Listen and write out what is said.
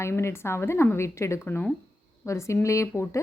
5 minutes ஆவது நம்ம விட்டு எடுக்கணும். ஒரு சிம்லேயே போட்டு.